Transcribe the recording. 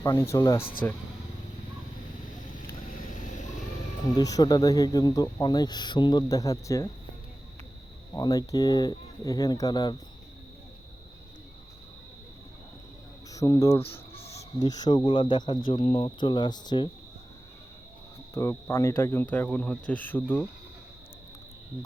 পানি চলে আসছে। দৃশ্যটা দেখে কিন্তু অনেক সুন্দর দেখাচ্ছে। অনেকে এখানকার আর সুন্দর দৃশ্যগুলা দেখার জন্য চলে আসছে। তো পানিটা কিন্তু এখন হচ্ছে শুধু।